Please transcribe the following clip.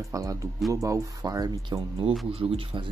Falar do Global Farm, que é um novo jogo de fazenda.